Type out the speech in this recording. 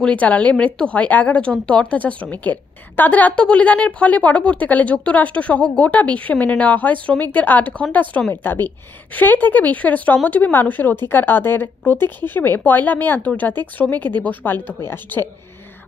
গুলি চালালে মৃত্যু হয় 11 জন তরতাজা শ্রমিকের। তাদের আত্মবলিদানের ফলে পরবর্তীকালে যুক্তরাষ্ট্র সহ গোটা বিশ্বে মেনে নেওয়া হয় শ্রমিকদের 8 ঘন্টা শ্রমের দাবি। সেই থেকে বিশ্বের শ্রমজীবী মানুষের অধিকার আদায়ের প্রতীক হিসেবে 1 মে আন্তর্জাতিক শ্রমিক দিবস পালিত হয়ে আসছে।